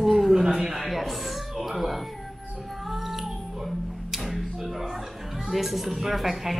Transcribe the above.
Ooh, yes. Wow. This is the perfect.